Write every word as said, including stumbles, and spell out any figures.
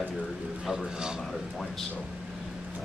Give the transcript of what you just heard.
you're, you're hovering around a hundred points, so.